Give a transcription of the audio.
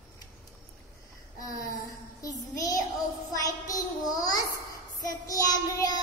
His way of fighting was Satyagraha.